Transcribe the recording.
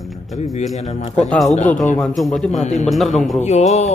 Tapi bibirnya dan matanya. Kok tahu bro terlalu mancung? Berarti merhatiin bener dong bro. Yo.